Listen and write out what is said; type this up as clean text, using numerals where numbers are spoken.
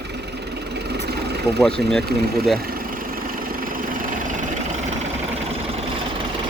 Побачимо, як він буде.